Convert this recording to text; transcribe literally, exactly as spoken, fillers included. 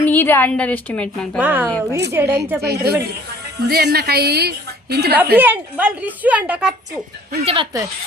ನೀರು under estimate ಮಾಡ್ತಾರೆ. ಮಾ ವಿಜಯಡ್ ಅಂಚ ಪಂಡ್ರೆ ಬಲ್ಲಿ. ಇದು ಎನ್ನ ಕೈ ಇಂಚ ಬತ್ತು. ಬಬ್ಲಿ ಬಲ್ ರಿಶು ಅಂಡ ಕಪ್ಪು. ಇಂಚ ಬತ್ತು.